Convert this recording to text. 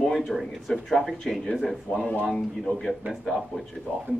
Monitoring it. So if traffic changes, if 101, you know, gets messed up, which it often